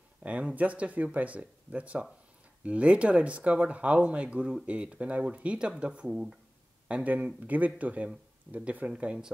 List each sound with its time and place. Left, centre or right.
0.2 s speech: centre
6.9 s speech: right